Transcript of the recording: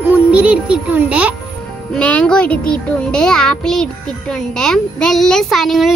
മുന്തിരി എടുത്തിട്ടുണ്ട്, മാംഗോ എടുത്തിട്ടുണ്ട്, ആപ്പിൾ എടുത്തിട്ടുണ്ട്. ഇതെല്ലാ സാധനങ്ങളും.